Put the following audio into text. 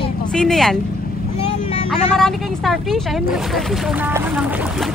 Sino yan? Ano, marami kayong starfish? Ayun mga starfish. O na, ano, nang.